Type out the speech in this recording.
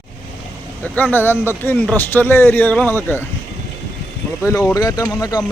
ഇതൊക്കെ ഉണ്ട്. എന്തൊക്കെ ഇൻഡസ്ട്രിയൽ ഏരിയകളാണ് അതൊക്കെ. നമ്മളിപ്പോൾ ലോഡ് കയറ്റാൻ വന്ന.